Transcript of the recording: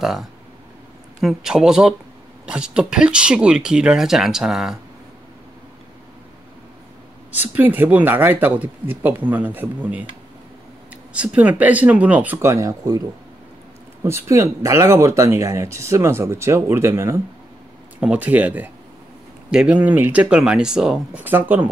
접어서 다시 또 펼치고 이렇게 일을 하진 않잖아. 스프링 대부분 나가 있다고 니빠 보면은 대부분이. 스프링을 빼시는 분은 없을 거 아니야, 고의로. 그럼 스프링이 날아가 버렸다는 얘기 아니야, 그치? 쓰면서, 그치요? 오래되면은. 그럼 어떻게 해야 돼? 내병님은 일제 걸 많이 써. 국산 거는.